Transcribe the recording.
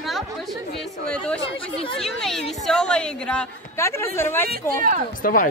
Нам очень весело, это очень позитивная и веселая игра. Как разорвать кофту? Вставай.